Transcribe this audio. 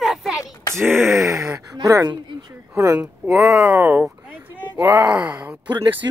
That fatty. Yeah. Hold on. Hold on. Wow. Wow. Put it next to you.